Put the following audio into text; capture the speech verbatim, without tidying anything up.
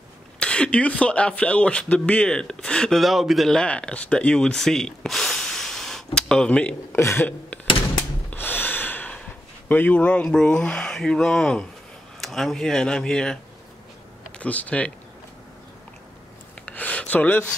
You thought after I washed the beard that that would be the last that you would see of me. Well, you wrong, bro. You wrong. I'm here and I'm here to stay. So let's